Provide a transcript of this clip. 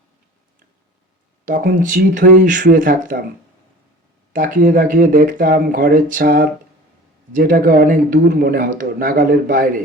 তখন চিত হয়েই শুয়ে থাকতাম, তাকিয়ে তাকিয়ে দেখতাম ঘরের ছাদ, যেটাকে অনেক দূর মনে হতো, নাগালের বাইরে।